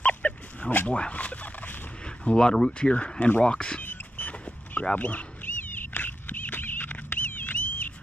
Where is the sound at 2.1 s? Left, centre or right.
Left.